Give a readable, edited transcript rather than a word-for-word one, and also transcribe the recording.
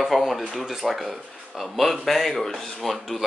If I wanted to do this like a mukbang or just want to do